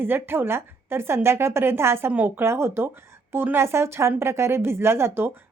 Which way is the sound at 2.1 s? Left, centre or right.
Right.